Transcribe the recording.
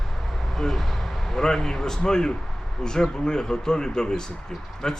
ранньою весною вже були готові до висадки. На